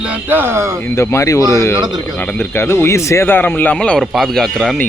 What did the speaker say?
இந்த மாதிரி ஒரு நடந்திருக்காது. உயிர் சேதாரம் இல்லாமல் அவர் பாதுகாக்கிறார்னு.